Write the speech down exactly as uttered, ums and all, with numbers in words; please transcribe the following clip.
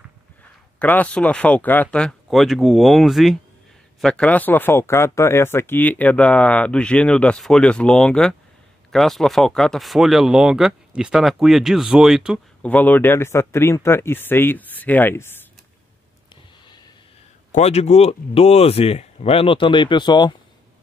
Crassula falcata, código onze. Essa Crassula falcata, essa aqui é da, do gênero das folhas longas. Crassula falcata, folha longa, está na cuia dezoito, o valor dela está trinta e seis reais. Código doze, vai anotando aí, pessoal.